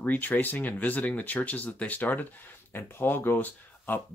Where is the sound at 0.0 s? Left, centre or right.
Left.